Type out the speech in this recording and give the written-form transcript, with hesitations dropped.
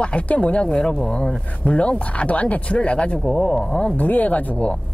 알게 뭐냐고 여러분. 물론 과도한 대출을 내가지고 무리해가지고.